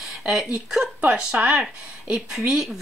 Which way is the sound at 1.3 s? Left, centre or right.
Right.